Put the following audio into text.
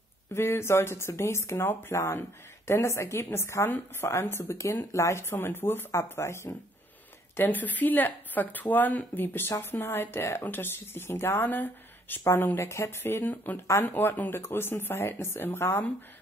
Will, sollte zunächst genau planen, denn das Ergebnis kann, vor allem zu Beginn, leicht vom Entwurf abweichen. Denn für viele Faktoren wie Beschaffenheit der unterschiedlichen Garne, Spannung der Kettfäden und Anordnung der Größenverhältnisse im Rahmen.